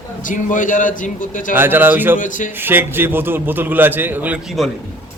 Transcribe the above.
Gym বয় যারা gym করতে চায়, হ্যাঁ, যারা ওইসব রয়েছে। শেক যে বোতলগুলো আছে, ওগুলো কি বলে?